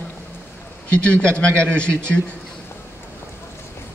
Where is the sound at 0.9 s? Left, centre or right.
Centre.